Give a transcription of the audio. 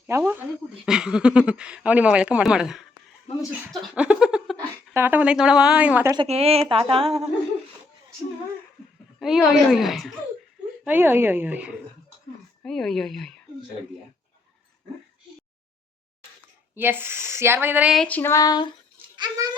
ಯಾವ ಅವ ನಿಮ್ಮ welcome ಮಾಡೋದು. ತಾತ ಬಂದೈತೆ ನೋಡವ ಈಗ ಮಾತಾಡ್ಸಕ್ಕೆ ತಾತ. ಅಯ್ಯೋ ಅಯ್ಯೋ ಅಯ್ಯೋ ಅಯ್ಯೋ ಅಯ್ಯೋ ಅಯ್ಯೋ ಅಯ್ಯೋ ಅಯ್ಯೋ ಅಯ್ಯೋ ಅಯ್ಯೋ. ಎಸ್, ಯಾರು ಬಂದಿದ್ದಾರೆ? ಚಿನ್ನಮ್ಮ.